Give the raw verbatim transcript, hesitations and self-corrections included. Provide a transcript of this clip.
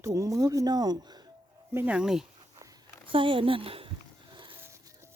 ถุงมือพี่น้อง ไม่หนังนี่ ใส่อันนั้น